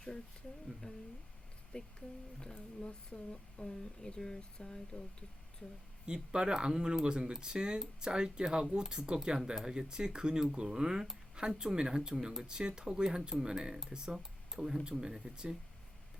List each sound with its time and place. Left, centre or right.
0.8 s speech: left
6.3 s speech: right